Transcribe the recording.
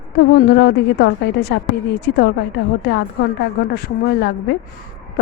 তো বন্ধুরা, ওদিকে তরকারিটা চাপিয়ে দিয়েছি। তরকারিটা হতে আধ ঘন্টা 1 ঘন্টা সময় লাগবে।